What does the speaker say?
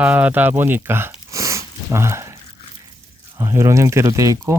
하다 보니까 이런 형태로 되어 있고.